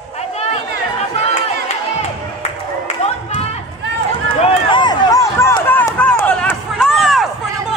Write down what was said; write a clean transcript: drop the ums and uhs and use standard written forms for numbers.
Go, go, go, go, go! Ask for the ball! Ask for the ball!